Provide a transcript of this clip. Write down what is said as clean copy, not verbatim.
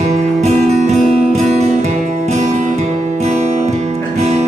(no speech)